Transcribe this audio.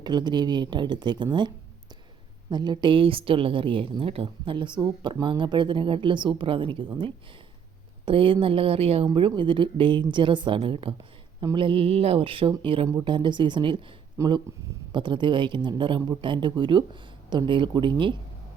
ഗ്രേവിയായിട്ടാണ് എടുത്തേക്കുന്നത്. നല്ല ടേസ്റ്റുള്ള കറിയായിരുന്നു കേട്ടോ. നല്ല സൂപ്പർ, മാങ്ങാപ്പഴത്തിനെക്കാട്ടിലും സൂപ്പറാണെന്ന് എനിക്ക് തോന്നി. അത്രയും നല്ല കറിയാകുമ്പോഴും ഇതൊരു ഡേഞ്ചറസ് ആണ് കേട്ടോ. നമ്മളെല്ലാ വർഷവും ഈ റംബൂട്ടാന്റെ സീസണിൽ നമ്മൾ പത്രത്തിൽ വായിക്കുന്നുണ്ട്, റംബൂട്ടാന്റെ കുരു തൊണ്ടയിൽ കുടുങ്ങി.